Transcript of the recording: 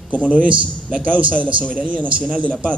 Como lo es la causa de la soberanía nacional de la patria.